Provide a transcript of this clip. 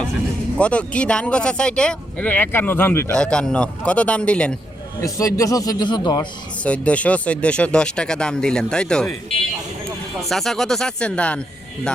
কত কি ধান গো চাচা এটা? এটা 51 ধান বিটা। 51। কত দাম দিলেন? 1400, 1410। 1400, 1410 টাকা দাম দিলেন, তাই তো? চাচা কত চাচ্ছেন ধান?